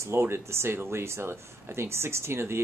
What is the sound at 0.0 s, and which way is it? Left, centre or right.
Speech, right.